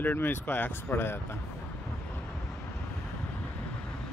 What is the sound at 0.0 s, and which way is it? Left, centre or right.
Speech, left.